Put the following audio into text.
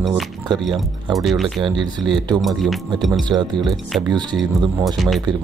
ക്കറിയാം അവിടെയുള്ള കാൻഡിഡേറ്റ്സിൽ ഏറ്റവും അധികം മറ്റ് മത്സരാർത്ഥികളെ അബ്യൂസ് ചെയ്യുന്നതും മോശമായി.